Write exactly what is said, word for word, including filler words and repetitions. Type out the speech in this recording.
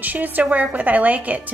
Choose to work with. I like it to